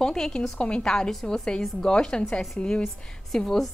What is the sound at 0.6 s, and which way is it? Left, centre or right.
A woman's voice, left.